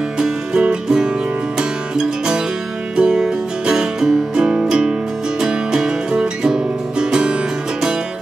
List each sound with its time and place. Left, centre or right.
0.2 s music: centre
3.0 s music: centre